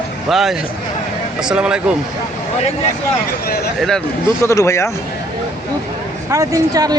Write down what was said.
ভাই আসসালামু আলাইকুম। এটা দুধ কতটুকু ভাইয়া? 3.5-4।